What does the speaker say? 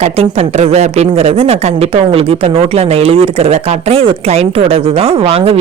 Cutting பண்ணுறது அப்படிங்கிறது நான் கண்டிப்பாக உங்களுக்கு இப்போ நோட்டில் நான் எழுதியிருக்கிறத காட்டுறேன். இது கிளைண்ட்டோடது தான். வாங்க.